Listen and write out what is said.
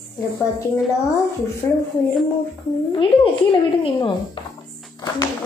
இதை பார்த்தீங்களா எவ்வளோ உயரமாக இருக்கு. விடுங்க, கீழே விடுங்க இன்னும்.